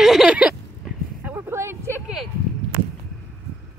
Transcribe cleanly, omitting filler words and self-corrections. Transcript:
And we're playing chicken.